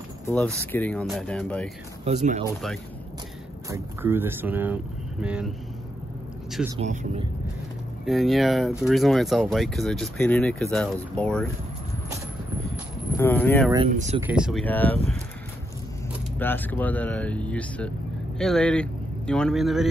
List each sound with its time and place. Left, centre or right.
0.3 s speech: centre
2.0 s speech: right
3.7 s speech: centre
6.8 s speech: right
8.0 s speech: centre
13.2 s speech: centre
13.8 s speech: right
14.2 s speech: centre
16.3 s speech: centre